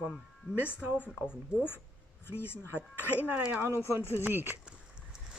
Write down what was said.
Vom Misthaufen auf den Hof fließen hat keinerlei Ahnung von Physik.